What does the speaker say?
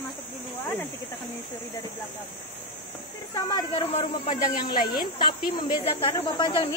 Masuk duluan, nanti kita akan menyusuri dari belakang. Hampir sama dengan rumah-rumah panjang yang lain, tapi membezakan rumah panjang ni.